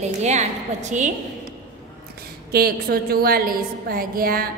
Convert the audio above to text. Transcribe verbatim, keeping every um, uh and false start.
લઈએ આઠ પછી કે એકસો ચુમ્માલીસ ભાગ્યા.